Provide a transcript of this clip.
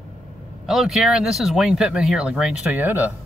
Hello, Karen. This is Wayne Pittman here at LaGrange Toyota.